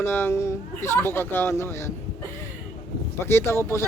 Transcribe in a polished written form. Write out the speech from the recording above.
Ng Facebook account, no? Ayan. Pakita ko po sa